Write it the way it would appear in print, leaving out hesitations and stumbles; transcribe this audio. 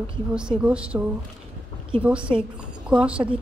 Que você gostou, que você gosta de.